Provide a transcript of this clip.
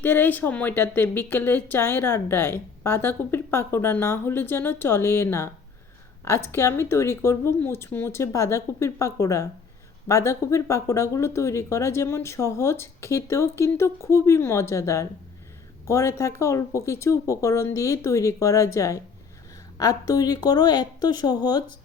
শীতের এই সময়টাতে বিকেলের চায়ের আড্ডায় বাঁধাকপির পাকোড়া না হলে যেন চলে না। আজকে আমি তৈরি করব মুচমুচে বাঁধাকপির পাকোড়া। বাঁধাকপির পাকোড়াগুলো তৈরি করা যেমন সহজ, খেতেও কিন্তু খুবই মজাদার। ঘরে থাকা অল্প কিছু উপকরণ দিয়ে তৈরি করা যায়, আর তৈরি করা এত সহজ।